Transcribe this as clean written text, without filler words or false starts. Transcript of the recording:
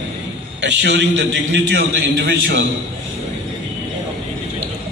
Assuring the dignity of the individual.